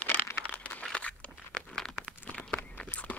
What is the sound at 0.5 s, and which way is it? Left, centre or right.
Crumpling, left.